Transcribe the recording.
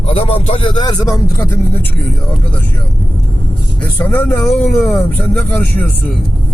Adam Antalya'da her sabah mıntıka temizliğine çıkıyor ya arkadaş ya. E sana ne oğlum? Sen ne karışıyorsun?